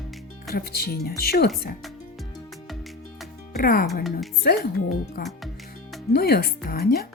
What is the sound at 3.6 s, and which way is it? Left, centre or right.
Speech, left.